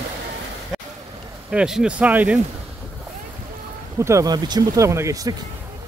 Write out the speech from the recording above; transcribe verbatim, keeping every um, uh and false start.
Evet, şimdi sahilin bu tarafına, biçim bu tarafına geçtik.